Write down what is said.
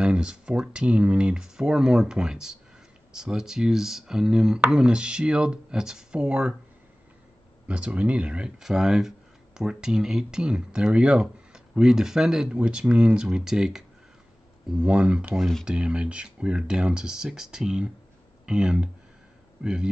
9 is 14. We need 4 more points. So let's use a Luminous Shield. That's 4. That's what we needed, right? 5, 14, 18. There we go. We defended, which means we take 1 point of damage. We are down to 16, and we have